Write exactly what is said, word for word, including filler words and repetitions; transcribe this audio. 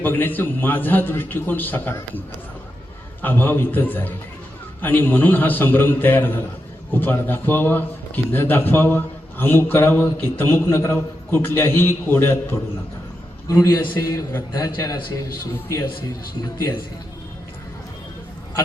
बघण्याचं माझा दृष्टिकोन सकारात्मक असावा. अभाव इथंच झालेला आहे आणि म्हणून हा संभ्रम तयार झाला. उपहार दाखवावा की न दाखवावा, अमुक करावं की तमुक न करावं, कुठल्याही कोड्यात पडू नका. रूढी असेल, वृद्धाचार असेल, श्रुती असेल, स्मृती असेल.